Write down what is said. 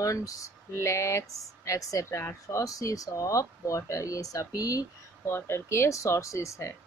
Ponds, lakes etcetera sources of water. ये सभी water के सोर्सेस हैं।